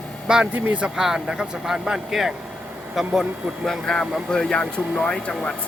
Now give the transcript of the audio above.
บ้านที่มีสะพานนะครับ สะพานบ้านแก้ง ตำบลกุดเมืองฮามอำเภอยางชุมน้อยจังหวัด